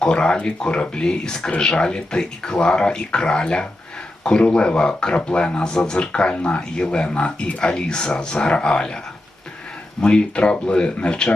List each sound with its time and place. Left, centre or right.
0.0 s speech: centre
10.0 s speech: left